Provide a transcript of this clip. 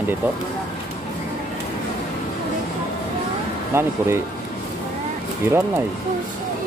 Dito? Nani kore? Iranai.